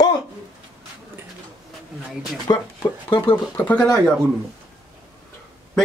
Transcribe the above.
Oh! Pran, pran, pran, pran, pran kanari a pou nou.